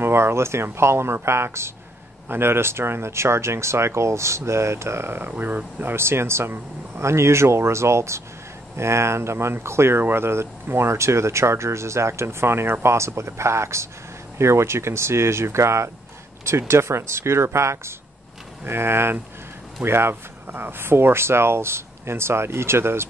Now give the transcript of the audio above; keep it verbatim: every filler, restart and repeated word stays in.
Of our lithium polymer packs, I noticed during the charging cycles that uh, we were I was seeing some unusual results, and I'm unclear whether the one or two of the chargers is acting funny or possibly the packs. Here what you can see is you've got two different scooter packs, and we have uh, four cells inside each of those.